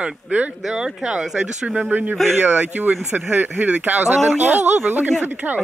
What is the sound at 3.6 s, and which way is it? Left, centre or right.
Speech, right.